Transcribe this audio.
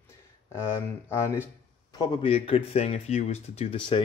And it's probably a good thing if you was to do the same.